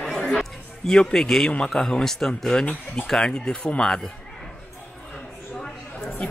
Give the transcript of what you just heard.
E eu peguei um macarrão instantâneo de carne defumada. E